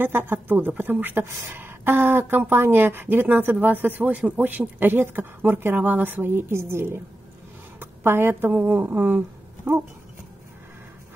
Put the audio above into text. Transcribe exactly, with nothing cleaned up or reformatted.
Это оттуда, потому что э, компания девятнадцать двадцать восемь очень редко маркировала свои изделия. Поэтому, ну,